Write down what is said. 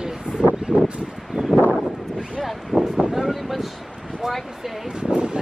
Yeah, not really much more I can say.